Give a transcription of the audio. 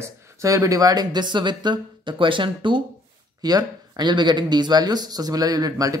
So you'll be dividing this with the question 2 here, and you'll be getting these values. So similarly, you'll be multiplying.